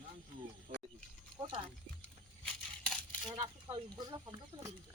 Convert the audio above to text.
কোথায়? রাতে ভোরবেলা শব্দ।